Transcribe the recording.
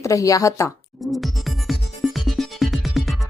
રહ્યા હતા.